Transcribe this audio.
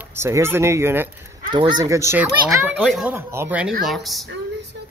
So here's the new unit. Doors in good shape. Wait, hold on. All brand new locks.